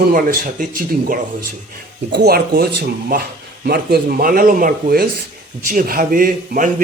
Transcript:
মোহনবাগানের সাথে চিটিং করা হয়েছে। গোয়ার কোচ মানোলো মার্কুয়েজ যেভাবে।